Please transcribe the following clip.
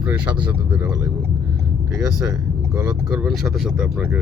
আপনার সাথে সাথে ধরে ফেলাইব, ঠিক আছে? গলত করবেন, সাথে সাথে আপনাকে।